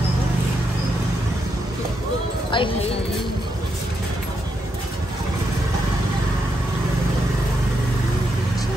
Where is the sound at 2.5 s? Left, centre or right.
Centre.